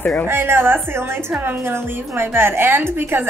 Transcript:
I know, that's the only time I'm gonna leave my bed. And because